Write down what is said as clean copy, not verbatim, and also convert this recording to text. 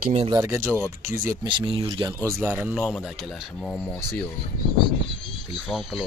Dokumentlarga javob, 270 ming yurgan, o'zlarini nomida akalar, muammosi yo'q. Telefon qilib.